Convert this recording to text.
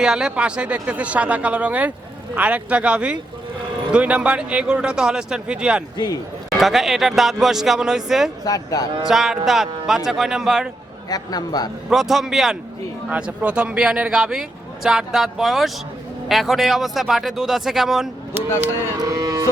সিরিয়ালে পাশেই দেখতেছি সাদা কালো রঙের আরেকটা গাভী, 2 নাম্বার। এই গরুটা তো হলস্টাইন ফ্রিজিয়ান। জি। কাকা, এটার দাঁত বয়স কেমন হয়েছে? চার দাঁত। চার দাঁত। বাচ্চা কয় নাম্বার? 1 নাম্বার। প্রথম বিয়ান। জি। আচ্ছা, প্রথম বিয়ানের গাভী, চার দাঁত বয়স। এখন এই অবস্থায় বাটে দুধ আছে কেমন? দুধ আছে।